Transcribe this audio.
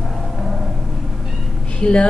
He